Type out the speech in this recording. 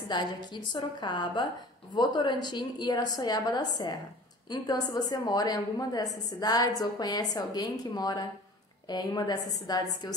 Cidade aqui de Sorocaba, Votorantim e Araçoiaba da Serra. Então, se você mora em alguma dessas cidades ou conhece alguém que mora em uma dessas cidades que eu